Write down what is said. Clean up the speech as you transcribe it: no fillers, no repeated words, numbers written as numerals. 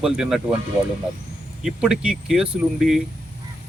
తిన్నటువంటి వాళ్ళు ఉన్నారు. ఇప్పటికీ కేసులుండి.